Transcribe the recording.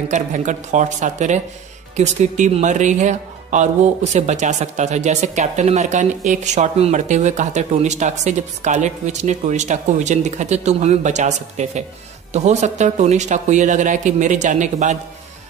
भयंकर भयंकर थॉट्स आते रहे कि उसकी टीम मर रही है और वो उसे बचा सकता था। जैसे कैप्टन अमेरिका ने एक शॉट में मरते हुए कहा था टोनी स्टार्क से, जब स्कारलेट विच ने टोनी स्टार्क को विजन दिखाया था तुम हमें बचा सकते थे। तो हो सकता है टोनी स्टार्क को ये लग रहा है कि मेरे जाने के बाद